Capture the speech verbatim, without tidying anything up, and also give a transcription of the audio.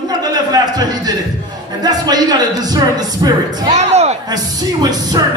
Another level after he did it. And that's why you got to discern the spirit. My Lord. And see when certain